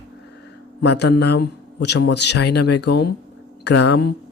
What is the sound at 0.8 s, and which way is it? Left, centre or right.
A man's voice, left.